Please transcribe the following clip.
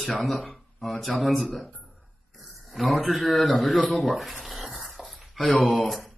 钳子啊，夹端子的。然后这是两个热缩管，还有。